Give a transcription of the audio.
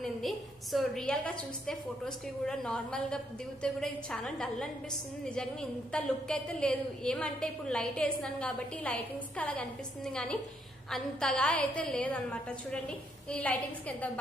ఉంది. సో రియల్గా చూస్తే ఫొటోస్కి కూడా నార్మల్గా దిగితే కూడా ఇది చాలా డల్ అనిపిస్తుంది. నిజంగా ఇంత లుక్ అయితే లేదు. ఏమంటే ఇప్పుడు లైట్ వేసినాను కాబట్టి లైటింగ్స్కి అలా కనిపిస్తుంది కానీ అంతగా అయితే లేదనమాట. చూడండి ఈ లైటింగ్స్కి ఎంత.